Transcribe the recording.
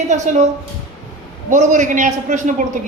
येत असेल हो, बरोबर आहे की नाही? असा प्रश्न पडतो की.